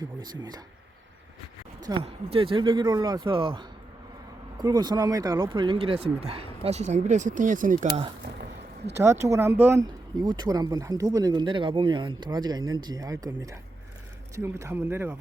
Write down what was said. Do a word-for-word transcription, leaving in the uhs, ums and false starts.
보겠습니다. 자, 이제 절벽 위로 올라와서 굵은 소나무에다가 로프를 연결했습니다. 다시 장비를 세팅했으니까 좌측을 한번, 이 우측을 한번 한 두 번 정도 내려가 보면 도라지가 있는지 알 겁니다. 지금부터 한번 내려가.